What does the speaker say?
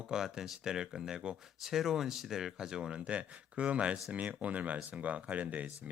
같은 시대를 끝내고 새로운 시대를 가져오는데 그 말씀이 오늘 말씀과 관련되어 있습니다.